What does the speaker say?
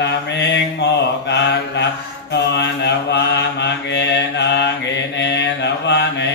Moggallāno ca vāmake. Dakkhiṇe savane